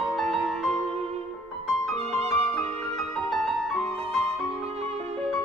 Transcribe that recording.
(no speech)